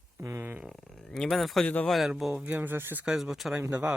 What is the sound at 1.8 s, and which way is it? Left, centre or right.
Speech, centre.